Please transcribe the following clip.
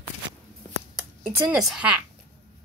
It's in this hat.